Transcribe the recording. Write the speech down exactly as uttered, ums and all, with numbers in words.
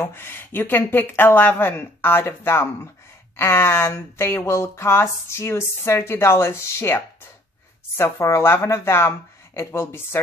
You can pick eleven out of them, and they will cost you thirty dollars shipped. So for eleven of them, it will be thirty.